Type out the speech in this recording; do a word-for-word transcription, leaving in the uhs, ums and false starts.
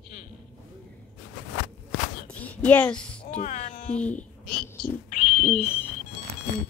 Yes, dude. He, he is. He.